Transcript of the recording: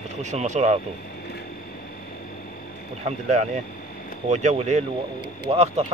بتخش الماسورة على طول. والحمد لله يعني إيه، هو جو ليل وأخطر.